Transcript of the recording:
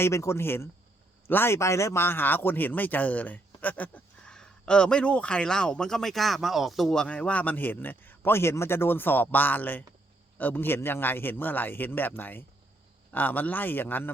เป็นคนเห็น ไล่ไปแล้วมาหาคนเห็นไม่เจอเลย เออ ไม่รู้ใครเล่า มันก็ไม่กล้ามาออกตัวไงว่ามันเห็นเนี่ยเพราะเห็นมันจะโดนสอบบานเลย เออมึงเห็นยังไง เห็นเมื่อไหร่เห็นแบบไหน มันไล่อย่างนั้น